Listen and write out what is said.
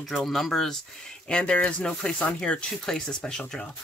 Drill numbers, and there is no place on here to place a special drill.